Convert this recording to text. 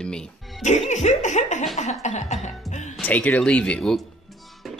To me. Take it or leave it. Whoop.